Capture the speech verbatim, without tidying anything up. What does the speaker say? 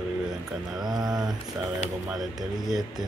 Vivido en Canadá, sabe algo más de este billete.